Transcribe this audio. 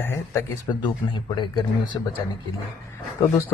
है ताकि इस पर धूप नहीं पड़े, गर्मियों से बचाने के लिए। तो दोस्तों।